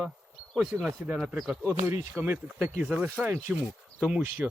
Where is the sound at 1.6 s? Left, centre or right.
Right.